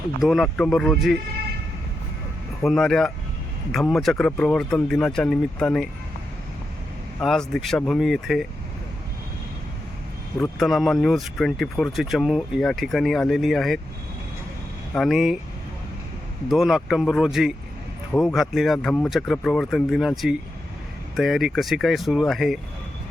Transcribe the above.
2 October रोजी होणाऱ्या धम्मचक्र प्रवर्तन दिनाच्या निमित्ताने आज दीक्षाभूमी येथे वृत्तनामा न्यूज 24ची चमू या ठिकाणी आलेली आहेत आणि 2 ऑक्टोबर रोजी होऊ घातलेल्या धम्मचक्र प्रवर्तन दिनाची तयारी कशी काय सुरू आहे.